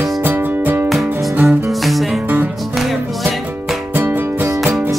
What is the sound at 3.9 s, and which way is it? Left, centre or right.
Music, right.